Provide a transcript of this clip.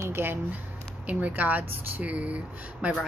Again, in regards to my